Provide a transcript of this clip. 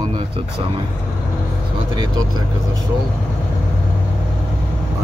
Он этот самый. Смотри, тот так и зашел.